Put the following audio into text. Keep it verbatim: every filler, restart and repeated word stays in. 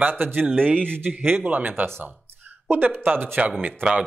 Trata de leis de regulamentação. O deputado Tiago Mitral,